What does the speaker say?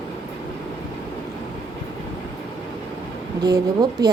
দিয়ে দেবো পেঁয়াজ।